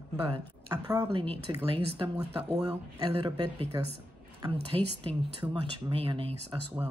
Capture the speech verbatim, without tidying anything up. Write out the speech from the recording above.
But I probably need to glaze them with the oil a little bit because I'm tasting too much mayonnaise as well.